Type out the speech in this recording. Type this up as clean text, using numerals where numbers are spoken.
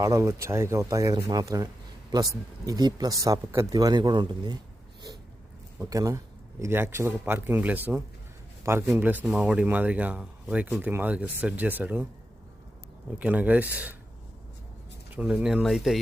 ఆడవాళ్ళు ఛాయ్ తాగేందుకు మాత్రమే. ప్లస్ ఇది, ప్లస్ ఆ పక్క దివానీ కూడా ఉంటుంది. ఓకేనా? ఇది యాక్చువల్గా parking place. Parking ప్లేస్ని మా వాడి మాదిరిగా రేకులతో మాదిరిగా సెట్ చేశాడు. ఓకేనా గైస్? చూడండి, నిన్న అయితే.